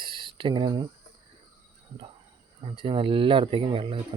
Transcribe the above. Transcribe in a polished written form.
Just ഇങ്ങനെ ഒന്ന് കണ്ടോ, എന്നുവെച്ചാൽ എല്ലായിടത്തേക്കും വെള്ളം എത്തണം.